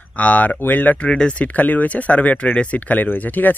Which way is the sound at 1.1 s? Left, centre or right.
Centre.